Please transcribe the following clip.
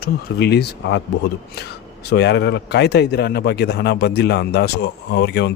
Release ಆಗಬಹುದು. So ಯಾರ್ಯಾರೆಲ್ಲ ಕಾಯ್ತಾ ಇದ್ದೀರಾ ಅನ್ನಭಾಗ್ಯದ ಹಣ ಬಂದಿಲ್ಲ ಅಂತ, ಸೊ ಅವ್ರಿಗೆ ಒಂದು.